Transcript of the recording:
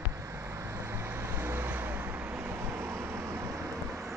(no speech)